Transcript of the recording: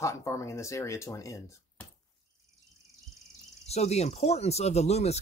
Cotton farming in this area to an end. So the importance of the Lummis